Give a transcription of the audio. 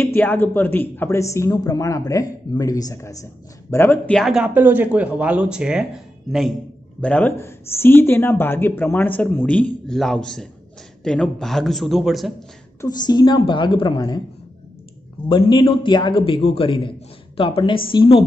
ત્યાગ પરથી આપણે સીનું પ્રમાણ આપણે મેળવી શકાશે, બરાબર? ત્યાગ આપેલો છે, કોઈ હવાલો છે નહીં, બરાબર? સી તેના ભાગે પ્રમાણસર મૂડી લાવશે, તો એનો ભાગ શોધવો પડશે. તો સીના ભાગ પ્રમાણે બંનેનો ત્યાગ ભેગો કરીને તો આપણને સીનો